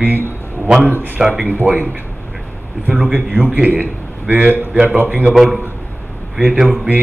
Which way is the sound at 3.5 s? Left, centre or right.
Right.